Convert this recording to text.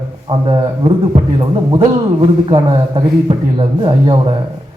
அந்த விருது பட்டியலை வந்து முதல் விருதுக்கான தகுதி பட்டியலில் வந்து ஐயாவோட.